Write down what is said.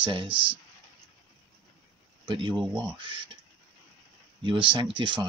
Says, but you were washed, you were sanctified.